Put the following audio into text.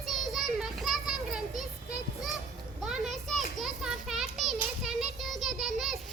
Season Makara Sankranti spreads the messages of happiness and togetherness.